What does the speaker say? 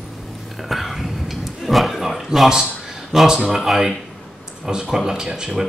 Right. Last night I was quite lucky actually. I went